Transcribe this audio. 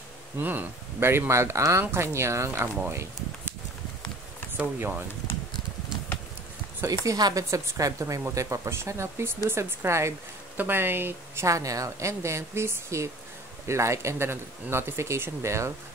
Very mild ang kanyang amoy. So, yon. So, if you haven't subscribed to my multi-purpose channel, please do subscribe to my channel and then please hit like and the notification bell.